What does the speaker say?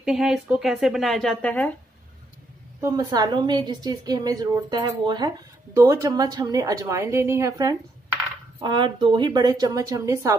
देखते हैं इसको कैसे बनाया जाता है। तो मसालों में जिस चीज़ की हमें ज़रूरत है वो है 2 चम्मच हमने अजवाइन लेनी है फ्रेंड्स, और 2 ही बड़े चम्मच हमने।